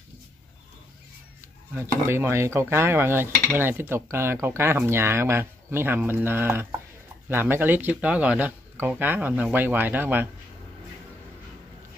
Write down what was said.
Chuẩn bị mồi câu cá các bạn ơi. Bữa nay tiếp tục câu cá hầm nhà các bạn. Mấy hầm mình làm mấy cái clip trước đó rồi đó, câu cá mình quay hoài đó các bạn.